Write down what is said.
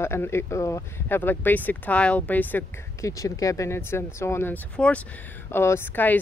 and have like basic tile, basic kitchen cabinets, and so on and so forth. Sky.